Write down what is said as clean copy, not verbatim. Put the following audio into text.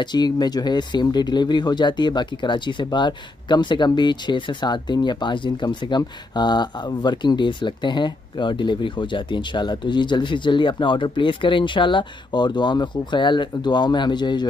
कराची में जो है same day delivery हो जाती है। बाकी कराची से बाहर कम से कम भी 6 से 7 दिन या 5 दिन कम से कम वर्किंग डेज़ लगते हैं, डिलीवरी हो जाती है इंशाल्लाह। तो जी जल्दी से जल्दी अपना ऑर्डर प्लेस करें इंशाल्लाह, और दुआओं में खूब ख्याल, दुआओं में हमें जो।